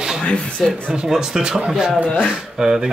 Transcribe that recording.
5, 6. What's the time? Get out of there.